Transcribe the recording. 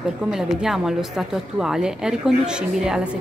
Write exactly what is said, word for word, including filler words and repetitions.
Per come la vediamo allo stato attuale, è riconducibile alla